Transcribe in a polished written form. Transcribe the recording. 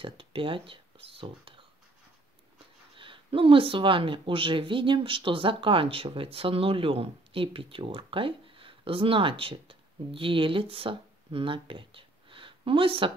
5 сотых. Ну, мы с вами уже видим, что заканчивается нулем и пятеркой, значит, делится на 5. Мы